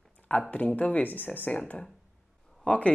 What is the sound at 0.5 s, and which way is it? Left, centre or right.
Speech, left.